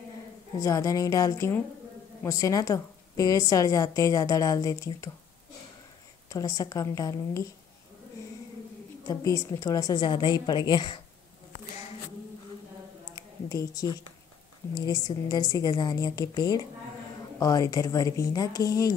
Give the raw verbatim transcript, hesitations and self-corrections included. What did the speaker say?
ज़्यादा नहीं डालती हूँ मुझसे ना तो पेड़ सड़ जाते हैं, ज़्यादा डाल देती हूँ तो थोड़ा सा कम डालूँगी, तब भी इसमें थोड़ा सा ज़्यादा ही पड़ गया। देखिए मेरे सुंदर से गजानिया के पेड़ और इधर वर्बीना के हैं।